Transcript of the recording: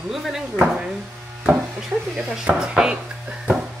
Moving and grooving. I'm trying to think if I should take.